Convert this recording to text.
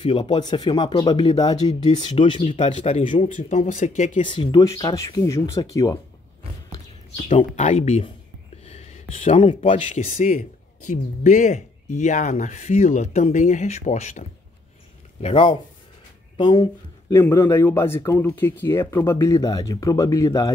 Fila, pode-se afirmar a probabilidade desses dois militares estarem juntos. Então você quer que esses dois caras fiquem juntos aqui, ó. Então, A e B. Só não pode esquecer que B e A na fila também é resposta. Legal? Então, lembrando aí o basicão do que é probabilidade. Probabilidade.